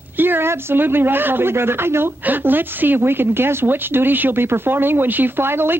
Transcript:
You're absolutely right, loving brother. I know. Let's see if we can guess which duty she'll be performing when she finally